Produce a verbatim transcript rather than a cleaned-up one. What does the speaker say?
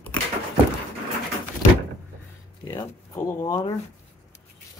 Yep, full of water.